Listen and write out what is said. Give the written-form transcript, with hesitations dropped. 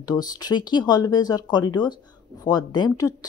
Those tricky hallways or corridors for them to